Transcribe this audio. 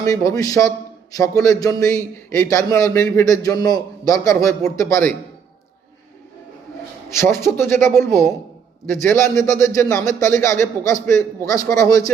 ভবিষ্যৎ সকলের জন্যই এই টার্মিনাল বেনিফিটের জন্য দরকার হয়ে পড়তে পারে। ষষ্ঠত যেটা বলবো যে জেলার নেতাদের যে নামের তালিকা আগে প্রকাশ করা হয়েছে।